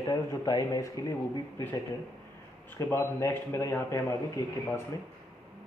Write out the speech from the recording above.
जो टाइम है इसके लिए वो भी प्रीसेट है। उसके बाद नेक्स्ट मेरा यहाँ पे हम आ गए केक के पास में।